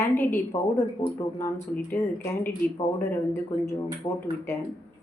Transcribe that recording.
கேண்டிடி powder போட்டு விடலான்னு சொல்லிட்டு கேண்டிடி பவுடரை வந்து கொஞ்சம் போட்டு விட்டேன்.